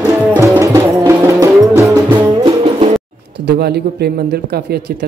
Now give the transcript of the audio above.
तो दिवाली को प्रेम मंदिर काफ़ी अच्छी तरह।